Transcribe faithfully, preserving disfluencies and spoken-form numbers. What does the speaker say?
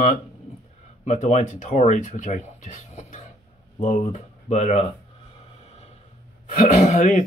Not, not the Wines and Tories, which I just loathe, but uh, I think.